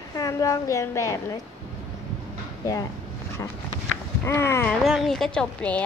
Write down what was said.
ห้ามลอกเลียนแบบนะ อย่าค่ะ เรื่องนี้ก็จบแล้ว